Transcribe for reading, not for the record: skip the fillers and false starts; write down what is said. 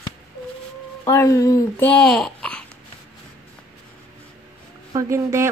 Or hindi. Pag hindi,